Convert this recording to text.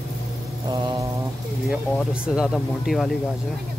ये और उससे ज़्यादा मोटी वाली गाजर।